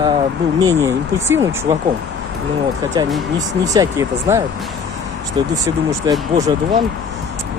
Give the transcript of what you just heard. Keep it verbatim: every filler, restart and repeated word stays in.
Был менее импульсивным чуваком, ну вот, хотя не, не, не всякие это знают, что все думают, что я божий одуван.